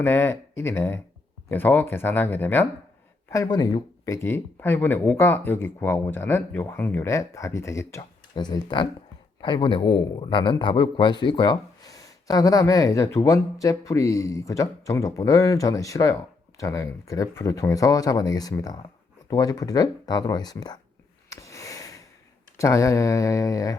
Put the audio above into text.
8분의 1이네. 그래서 계산하게 되면 8분의 6 빼기 8분의 5가 여기 구하고자 하는 요 확률의 답이 되겠죠. 그래서 일단 8분의 5라는 답을 구할 수 있고요. 자, 그 다음에 이제 두 번째 풀이, 그죠? 정적분을 저는 싫어요. 저는 그래프를 통해서 잡아내겠습니다. 두 가지 풀이를 다 하도록 하겠습니다. 자, 야야야야야.